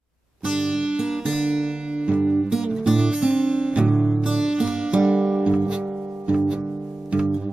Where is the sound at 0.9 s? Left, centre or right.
Centre.